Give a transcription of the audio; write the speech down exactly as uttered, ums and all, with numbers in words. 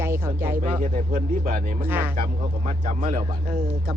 เข้าใจบ่ ไปเฮ็ดให้เพิ่นที่บาดนี่มัน ค่ะ มัดจำเขาก็มัดจำมาแล้วบาด เออกับ